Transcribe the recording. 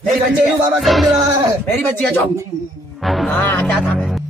मेरी बच्ची बाबा से मिल रहा है। मेरी बच्ची है, चुप। हाँ क्या था मैं?